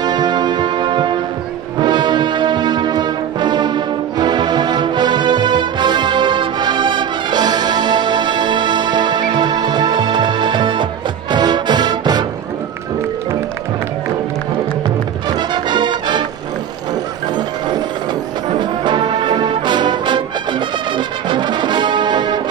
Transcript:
(no speech)